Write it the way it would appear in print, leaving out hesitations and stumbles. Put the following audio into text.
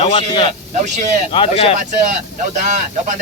900, 900, 905, 910, 915.